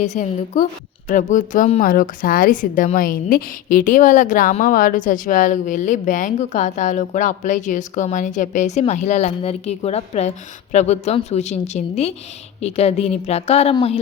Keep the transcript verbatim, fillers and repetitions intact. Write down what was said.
చేసేందుకు ప్రభుత్వం మరొకసారి సిద్ధమైంది. ఇటీవల గ్రామ వార్డు సచివాలయాలకు వెళ్ళి బ్యాంకు ఖాతాలో కూడా అప్లై చేసుకోమని చెప్పేసి మహిళలందరికీ కూడా ప్ర ప్రభుత్వం సూచించింది. ఇక దీని ప్రకారం మహిళ.